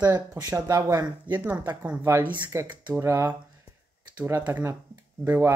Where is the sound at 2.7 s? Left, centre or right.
Centre.